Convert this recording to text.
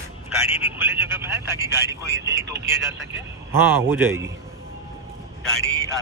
गाड़ी भी खुले जगह में है ताकि गाड़ी को इजीली टो किया जा सके? हाँ, हो जाएगी। गाड़ी।